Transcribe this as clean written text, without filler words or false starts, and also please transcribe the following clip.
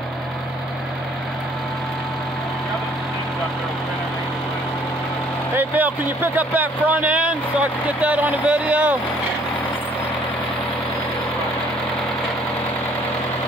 Hey Bill, can you pick up that front end so I can get that on the video?